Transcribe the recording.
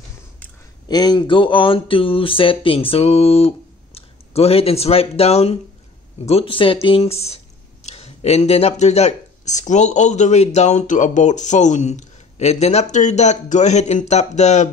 And go on to settings. So go ahead and swipe down, go to settings, and then after that, scroll all the way down to about phone. And then after that, go ahead and tap the